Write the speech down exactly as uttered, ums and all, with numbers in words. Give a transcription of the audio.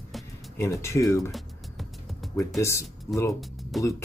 In a tube with this little blue.